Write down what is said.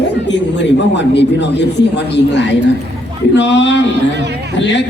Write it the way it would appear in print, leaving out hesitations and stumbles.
เก่งมื้อนี้มาฮอดนี่พี่น้อง FC หมอนอิงหลายนะ พี่น้อง นะ ทะเล